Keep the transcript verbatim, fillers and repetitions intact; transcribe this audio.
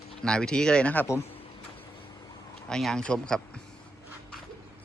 หน้าเวทีก็เลยนะครับ ผม ไปยางชมครับ